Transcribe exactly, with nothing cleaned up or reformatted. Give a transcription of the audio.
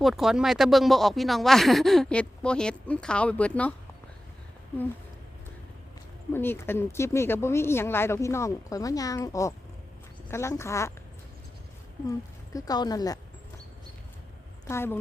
ปวดขอนไม้แต่เบิ่งบ่ออกพี่น้องว่า เห็ดบ่เห็ดมันขาวไปเบิดเนาะ อืม มื้อนี้อันคลิปนี้ก็บ่มีอีหยังหลายดอกพี่น้องข่อยมาย่างออก กำลังขา อืมคือเก่านั่นแหละ ทายบ่